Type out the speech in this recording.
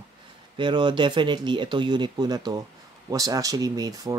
Pero definitely, itong unit po na to was actually made for